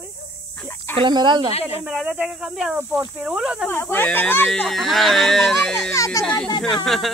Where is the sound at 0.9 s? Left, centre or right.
Right.